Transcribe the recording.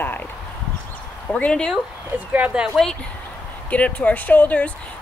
What we're gonna do is grab that weight, get it up to our shoulders.